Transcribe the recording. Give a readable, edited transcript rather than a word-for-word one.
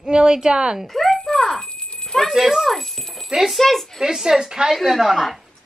Nearly done. Cooper! What's this? Yours. This says Caitlin on it.